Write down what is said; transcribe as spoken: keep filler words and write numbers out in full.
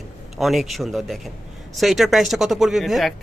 অনেক সুন্দর দেখেন। সো এটার প্রাইসটা কত পড়বে ভাই?